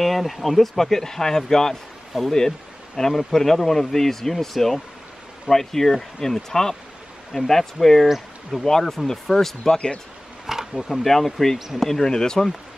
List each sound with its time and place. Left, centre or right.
0.0 s speech: centre
2.1 s speech: centre
3.0 s speech: centre
8.1 s speech: centre
8.6 s speech: centre
10.4 s camera: centre
11.1 s speech: centre
11.5 s speech: centre
11.8 s speech: centre